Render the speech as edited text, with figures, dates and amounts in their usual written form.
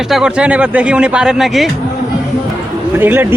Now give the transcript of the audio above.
চেষ্টা করছেন, এবার দেখি উনি পারেন নাকি। মানে এগুলো।